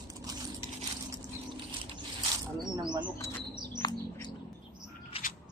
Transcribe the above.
Ano ng manok.